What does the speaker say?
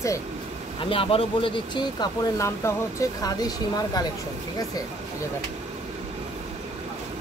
আমি আবারও বলে দিচ্ছি, কাপড়ের নামটা হচ্ছে খাদি সীমার কালেকশন, ঠিক আছে? এই যে দেখেন।